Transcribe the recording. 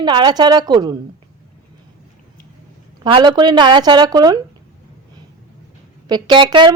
নাড়াচাড়া করুন, ভালো করে নাড়াচাড়া করুন। ক্যাঁকড়ার।